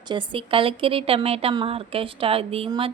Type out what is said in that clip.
వచ్చేసి కలికిరి టమాటా market stock దిగుమతి.